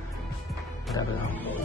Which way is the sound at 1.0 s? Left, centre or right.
Centre.